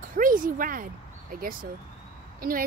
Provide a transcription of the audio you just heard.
Crazy rad. I guess so. Anyways.